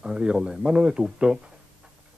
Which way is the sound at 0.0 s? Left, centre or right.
Centre.